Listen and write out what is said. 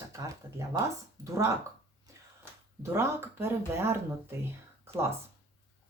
Карта для вас — дурак. Дурак перевернутий. Клас.